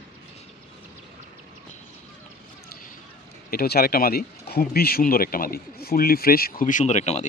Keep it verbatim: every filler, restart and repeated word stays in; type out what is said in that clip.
এটা হচ্ছে আরেকটা মাদি, খুবই সুন্দর একটা মাদি, ফুললি ফ্রেশ, খুবই সুন্দর একটা মাদি।